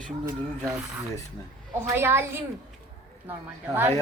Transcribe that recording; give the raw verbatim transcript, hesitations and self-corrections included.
Karşımda durur cansız resmi. O hayalim normalde Ha, var.